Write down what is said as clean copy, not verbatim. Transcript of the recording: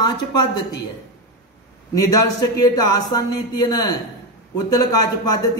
කාච පද්ධතිය. නිදර්ශකයට ආසන්නයේ තියෙන උත්තල කාච පද්ධතිය.